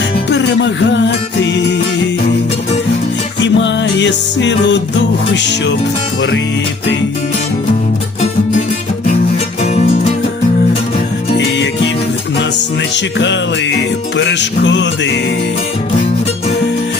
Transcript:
Перемагати і має силу духу, щоб творити. Які б нас не чекали перешкоди.